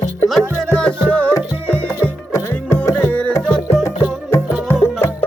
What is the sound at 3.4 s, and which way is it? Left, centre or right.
Music, centre.